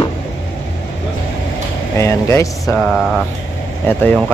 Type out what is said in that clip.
Ayan guys, ito yung